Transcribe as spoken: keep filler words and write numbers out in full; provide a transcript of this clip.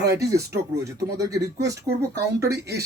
Varieties stock রয়েছে। তোমাদেরকে request করবো কাউন্টারে এসে।